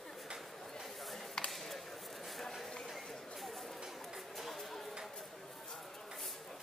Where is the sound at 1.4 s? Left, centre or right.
Left.